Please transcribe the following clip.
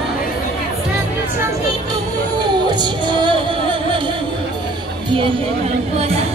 沧桑的古城，月。